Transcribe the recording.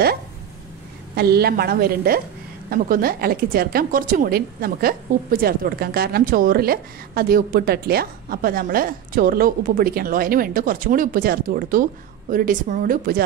നല്ല മണം വരുന്നുണ്ട്. നമുക്കൊന്ന് ഇളക്കി ചേർക്കാം. കുറച്ചും കൂടി നമുക്ക് ഉപ്പ് ചേർത്ത് കൊടുക്കാം. കാരണം ചോറിൽ അധികം ഉപ്പിട്ടിട്ടില്ല. അപ്പോൾ നമ്മൾ ചോറിൽ ഉപ്പ് പിടിക്കണല്ലോ, അതിന് വേണ്ടി കുറച്ചും കൂടി ഉപ്പ് ചേർത്ത് കൊടുത്തു. ഒരു ടീസ്പൂൺ കൂടി ഉപ്പ്.